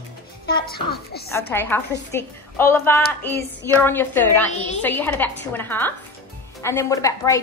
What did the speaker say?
That's half a stick. Okay, half a stick. Oliver is, you're on your third, aren't you? So you had about 2.5. And then what about Brayden?